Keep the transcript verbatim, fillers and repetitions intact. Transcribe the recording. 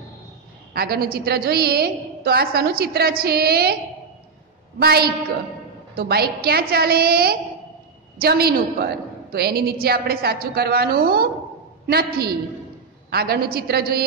આગળનું ચિત્ર જોઈએ તો આ શાનું ચિત્ર છે? બાઈક. તો બાઈક ક્યાં ચાલે? જમીન ઉપર. તો એની નીચે આપણે સાચું કરવાનું નથી. આગળનું ચિત્ર જોઈએ.